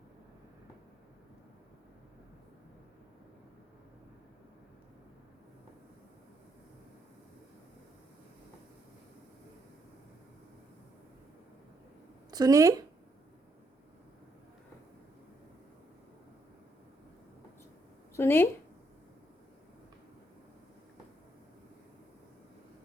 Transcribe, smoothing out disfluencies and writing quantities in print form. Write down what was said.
Suni? Suni?